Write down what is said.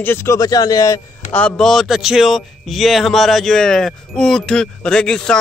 जिसको बचाने आए, आप बहुत अच्छे हो। ये हमारा जो है ऊँट रेगिस्तान।